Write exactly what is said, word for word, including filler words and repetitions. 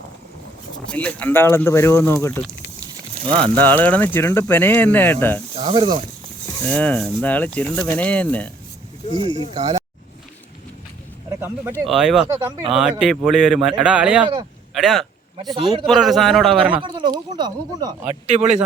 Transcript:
ഇല്ല, അന്താളെന്ത് വരുമോ നോക്കട്ട്. ആ, അന്താ ആള് കിടന്ന് ചുരുണ്ട് പെനയെ തന്നെ കേട്ടാ. ചാവരുതവൻ. ഏ, എന്താ ആള് ചുരുണ്ട് പെനയെ തന്നെ. ഈ ഈ കാല ആയി വാ, അടിപൊളി ഒരു മ- എടാ അളിയാ, എടാ സൂപ്പർ ഒരു സാധനോടാ വരണം. അടിപൊളി.